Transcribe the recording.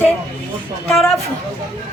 তারা।